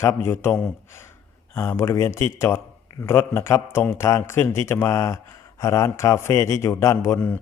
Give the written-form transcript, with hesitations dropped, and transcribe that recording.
ครับอยู่ตรง บริเวณที่จอดรถนะครับ ตรงทางขึ้นที่จะมาร้านคาเฟ่ที่อยู่ด้านบน